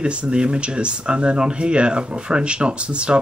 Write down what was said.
This in the images, and then on here I've got French knots and star.